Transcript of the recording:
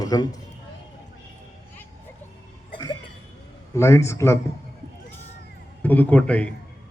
அவர்கள், Lions club Pudukkottai.